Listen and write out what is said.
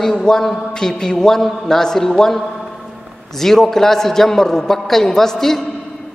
1 PP1 nursery 1 0 kilaasii jammarru bakka yuunivarsiitii.